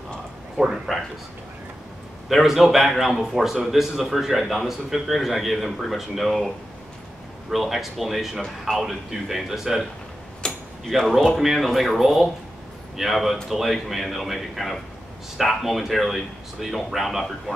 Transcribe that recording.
Coordinate practice. There was no background before, so this is the first year I'd done this with fifth graders, and I gave them pretty much no real explanation of how to do things. I said, you got a roll command that'll make it roll. You have a delay command that'll make it kind of stop momentarily so that you don't round off your corner.